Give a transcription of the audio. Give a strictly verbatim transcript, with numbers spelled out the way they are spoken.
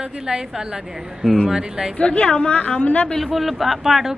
की लाइफ अलग है, हमारी लाइफ। क्योंकि हम हम ना बिल्कुल पहाड़ों।